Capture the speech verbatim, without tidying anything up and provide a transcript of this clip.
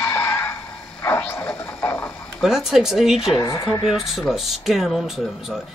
But that takes ages. I can't be able to like scan onto them. It's like,